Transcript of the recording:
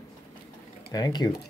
Thank you.